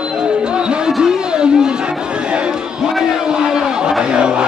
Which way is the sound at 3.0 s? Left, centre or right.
Centre.